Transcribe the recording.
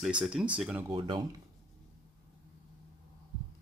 Settings, you're going to go down.